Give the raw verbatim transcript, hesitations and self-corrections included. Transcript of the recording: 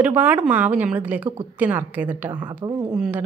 ഒരുപാട് മാവ് നമ്മളിതിലേക്ക് കുത്തി നിറക്കരുത് കേട്ടോ. അപ്പം എന്താണ്.